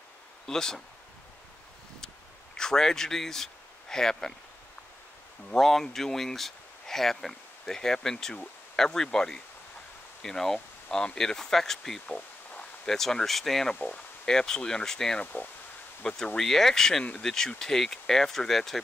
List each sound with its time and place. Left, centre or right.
0.5 s speech: centre
2.5 s speech: centre
5.5 s speech: centre
13.7 s speech: left
14.2 s speech: centre
16.3 s speech: centre